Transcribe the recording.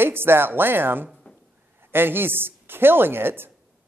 Takes that lamb and he's killing it.